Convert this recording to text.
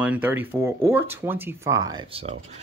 34, or 25. So